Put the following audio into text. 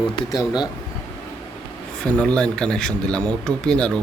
পরবর্তীতে আমরা ফ্যানর line connection দিলাম, ও 2 পিন আর ও।